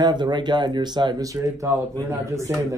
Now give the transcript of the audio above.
Have the right guy on your side, Mr. Abe Taleb. We're not just saying that.